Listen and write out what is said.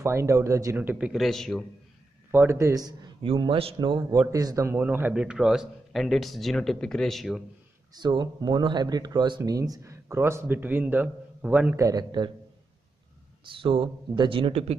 Find out the genotypic ratio. For this, you must know what is the monohybrid cross and its genotypic ratio. So monohybrid cross means cross between the one character. So the genotypic